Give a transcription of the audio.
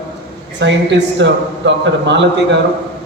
Scientist doctor Malathi గారు.